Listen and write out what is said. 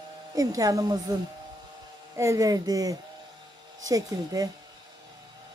İmkanımızın el verdiği şekilde.